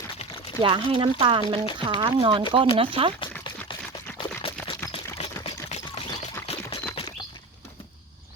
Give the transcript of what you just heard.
อย่าให้น้ำตาลมันค้างนอนก้นนะคะ